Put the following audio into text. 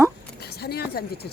다 산행하는 사람들이.